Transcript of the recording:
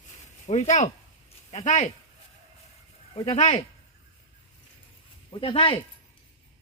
โอ้ยเจ้า จันไทย โอ้ยจันไทย โอ้ยจันไทย